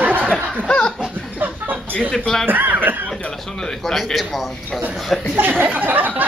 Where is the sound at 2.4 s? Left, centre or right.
Right.